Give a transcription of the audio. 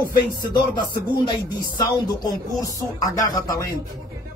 O vencedor da segunda edição do concurso Agarra Talento.